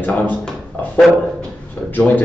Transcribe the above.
Times a foot. So joint.